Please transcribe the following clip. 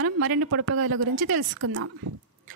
మరిన్ని పొడుపు కథల గురించి తెలుసుకుందాం.